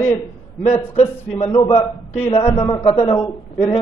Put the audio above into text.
مات قس في منوبة، قيل أن من قتله إرهابي.